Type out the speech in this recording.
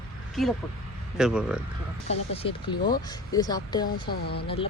கீழே போடு. கீழே போடக்கூடாது. கலை பசி எடுக்கலையோ இது சாப்பிட்டு தான் நல்லா.